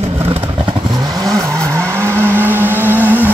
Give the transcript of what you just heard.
(no speech)